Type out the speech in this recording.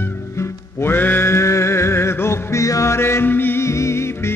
Puedo fiar en mi.